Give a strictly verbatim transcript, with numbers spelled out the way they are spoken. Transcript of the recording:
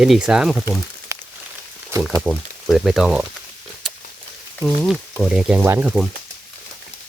ห็นอีกสามครับผม คุณครับผม เปิดใบตองออก อืมกอแดงแกงหวานครับผม